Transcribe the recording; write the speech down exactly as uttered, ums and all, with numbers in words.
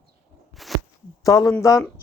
Dalından.